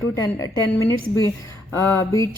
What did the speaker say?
10 minutes beat.